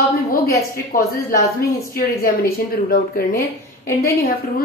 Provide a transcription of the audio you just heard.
आपने वो gastric causes लाजमी हिस्ट्री और एग्जामिनेशन पे रूल आउट करने हैं, and then you have to rule।